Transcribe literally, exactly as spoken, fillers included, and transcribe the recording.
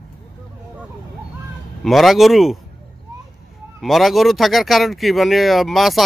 মরা গরু, মরা গরু থাকার কারণ কি? মানে মাছ।